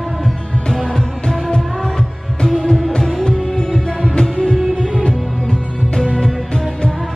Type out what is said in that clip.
Datanglah ku inginkan dirimu.